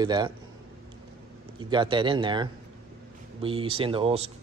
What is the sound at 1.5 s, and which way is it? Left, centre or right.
Speech, centre.